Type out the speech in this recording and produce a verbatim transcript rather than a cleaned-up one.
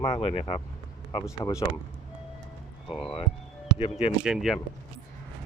มากเลยเนี่ยครับท่านผู้ชม โอ้ยเยี่ยมเยี่ยมเยี่ยมเยี่ยม